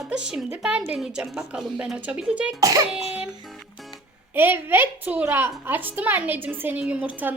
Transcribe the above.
Şimdi ben deneyeceğim. Bakalım ben açabilecek miyim? Evet Tuğra. Açtım anneciğim senin yumurtanı.